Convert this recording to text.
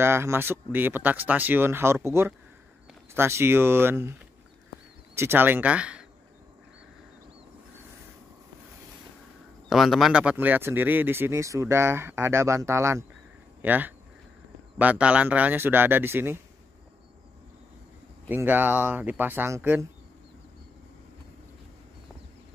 Masuk di petak stasiun Haurpugur, stasiun Cicalengka. Teman-teman dapat melihat sendiri di sini sudah ada bantalan ya. Bantalan relnya sudah ada di sini. Tinggal dipasangkan.